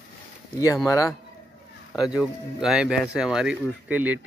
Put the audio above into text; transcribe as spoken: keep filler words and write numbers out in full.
ये हमारा जो गाय भैंस है हमारी, उसके लिए।